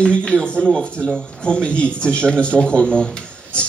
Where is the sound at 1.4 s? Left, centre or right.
Centre.